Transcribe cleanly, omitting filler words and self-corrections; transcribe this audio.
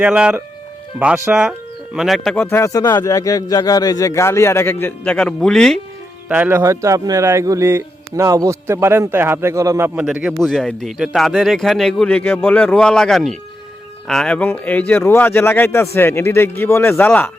জেলার ভাষা, মানে একটা কথা আছে না যে এক এক জায়গার এই যে গালি আর এক এক জায়গার বুলি, তাহলে হয়তো আপনারা এগুলি না বুঝতে পারেন, তাই হাতে কলমে আপনাদেরকে বুঝিয়ে দিই। তো তাদের এখানে এগুলিকে বলে রোয়া লাগানি, এবং এই যে রোয়া যে লাগাইতেছেন এটিকে কি বলে? জ্বালা।